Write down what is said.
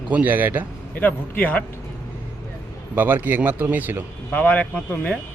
কোন জায়গা এটা? এটা ভুটকি হাট। বাবার কি একমাত্র মেয়ে ছিল? বাবার একমাত্র মেয়ে।